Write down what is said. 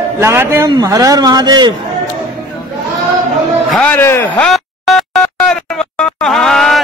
लगाते हैं हम हर हर महादेव। हर हर।